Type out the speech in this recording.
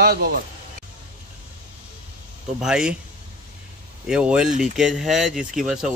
तो भाई ये ऑयल लीकेज है जिसकी वजह से।